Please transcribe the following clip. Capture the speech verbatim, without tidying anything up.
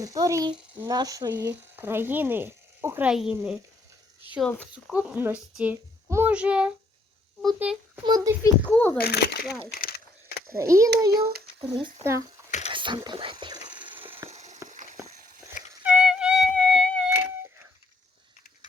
Території нашої країни, України, що в сукупності може бути модифікований країною триста сантиметрів.